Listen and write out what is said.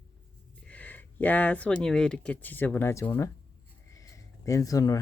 야, 손이 왜 이렇게 지저분하지 오늘? 맨손으로.